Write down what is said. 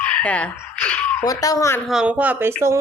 ค่ะ หัวเต้าฮอดห้องพ่อไปส่ง